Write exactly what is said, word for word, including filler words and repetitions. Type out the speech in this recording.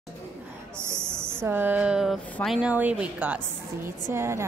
So finally we got seated.